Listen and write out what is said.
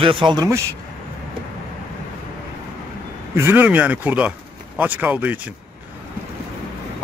Saldırmış. Üzülürüm yani kurda aç kaldığı için.